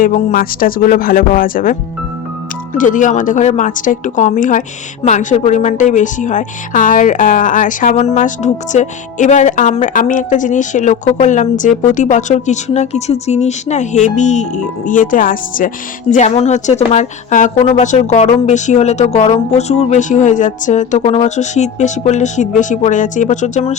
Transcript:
এবং মাছ টাছগুলো ভালো পাওয়া যাবে। যদিও আমাদের ঘরে মাছটা একটু কমই হয়, মাংসের পরিমাণটাই বেশি হয়। আর শ্রাবণ মাস ঢুকছে, এবার আমি একটা জিনিস লক্ষ্য করলাম যে প্রতি বছর কিছু না কিছু জিনিস না হেভি ইয়েতে আসছে। যেমন হচ্ছে তোমার কোনো বছর গরম বেশি হলে তো গরম প্রচুর বেশি হয়ে যাচ্ছে, তো কোনো বছর শীত বেশি পড়লে শীত বেশি পড়ে যাচ্ছে। এবছর যেমন।